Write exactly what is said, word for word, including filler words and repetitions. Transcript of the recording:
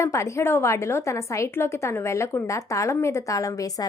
పదిహేడవ వార్డులో తన సైట్లోకి తాను వెళ్లకుండా తాళం మీద తాళం వేశారు.